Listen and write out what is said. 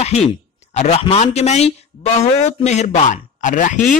रहीम। अर्रहमान के मानी बहुत मेहरबान, अर्रहीम।